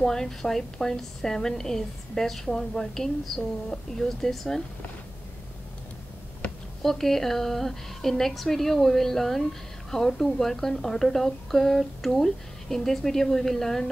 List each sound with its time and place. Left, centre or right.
0.0 s a woman's voice: centre
6.4 s a sound: left
6.8 s a woman's voice: centre